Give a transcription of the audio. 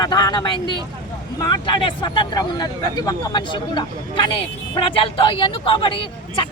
ప్రధానమైంది మాట్లాడే స్వతంత్రం ఉన్నది ప్రతి ఒక్క మనిషి కూడా. కానీ ప్రజలతో ఎన్నుకోబడి.